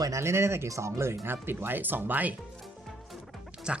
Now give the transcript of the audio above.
นะเล่นได้ตั้งแต่เกรด2เลยนะครับติดไว้ 2 ใบ จาก